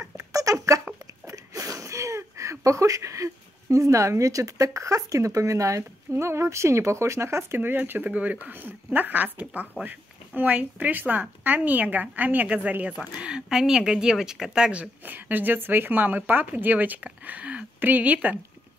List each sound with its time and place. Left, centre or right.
0.0 s a sound: right
3.7 s speech: right
8.1 s speech: right
13.2 s speech: centre
15.0 s speech: right